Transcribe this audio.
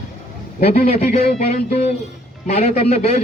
વધુ નથી કહેવું, પરંતુ મારે તમને બે જ.